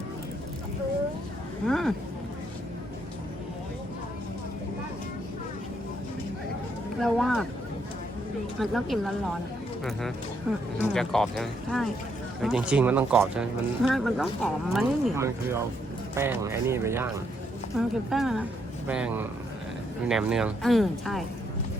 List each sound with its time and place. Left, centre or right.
1.6 s speech: centre
7.0 s speech: centre
8.5 s speech: centre
10.8 s speech: centre